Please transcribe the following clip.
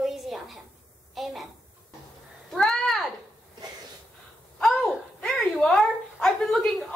Easy on him. Amen. Brad! Oh, there you are! I've been looking